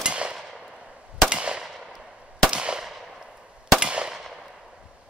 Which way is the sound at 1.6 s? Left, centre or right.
Centre.